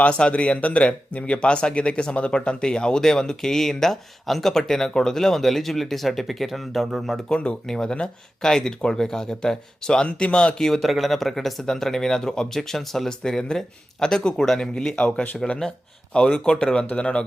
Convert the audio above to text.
Pass ಆದ್ರಿ ಅಂತಂದರೆ ನಿಮಗೆ ಪಾಸ್ ಆಗಿದ್ದಕ್ಕೆ ಸಂಬಂಧಪಟ್ಟಂತೆ ಯಾವುದೇ ಒಂದು ಕೆಇಎಯಿಂದ ಅಂಕಪಟ್ಟಿಯನ್ನು ಕೊಡೋದಿಲ್ಲ. ಒಂದು ಎಲಿಜಿಬಿಲಿಟಿ ಸರ್ಟಿಫಿಕೇಟನ್ನು ಡೌನ್ಲೋಡ್ ಮಾಡಿಕೊಂಡು ನೀವು ಅದನ್ನು ಕಾಯ್ದಿಟ್ಕೊಳ್ಬೇಕಾಗತ್ತೆ. ಸೊ ಅಂತಿಮ ಕೀ ಉತ್ತರಗಳನ್ನು ಪ್ರಕಟಿಸಿದ ನಂತರ ನೀವೇನಾದರೂ ಅಬ್ಜೆಕ್ಷನ್ ಸಲ್ಲಿಸ್ತೀರಿ ಅಂದರೆ ಅದಕ್ಕೂ ಕೂಡ ನಿಮ್ಗೆ ಇಲ್ಲಿ ಅವಕಾಶಗಳನ್ನು ಅವರು ಕೊಟ್ಟಿರುವಂಥದ್ದನ್ನು ನಾವು.